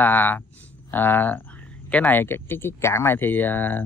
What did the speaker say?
Là cái này cái cảng này thì.